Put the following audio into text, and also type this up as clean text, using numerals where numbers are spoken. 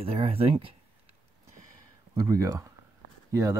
There, I think. Where'd we go? Yeah,